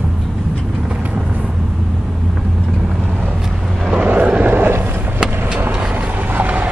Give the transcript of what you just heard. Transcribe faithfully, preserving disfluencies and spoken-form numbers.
(no speech)